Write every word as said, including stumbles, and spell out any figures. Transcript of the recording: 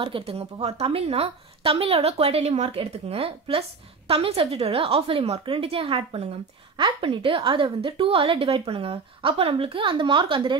Mark எடுத்துக்கோங்க. இப்போ தமிழ்னா தமிழோட குவார்டர்லி மார்க் எடுத்துக்கோங்க, ப்ளஸ் தமிழ் சப்ஜெக்டோட ஆஃபர்லி மார்க் ரெண்டுத்தையும் ஆட் பண்ணுங்க. ஆட் பண்ணிட்டு அதை வந்து டூவால் டிவைட் பண்ணுங்க. அப்போ நம்மளுக்கு அந்த மார்க் அந்த.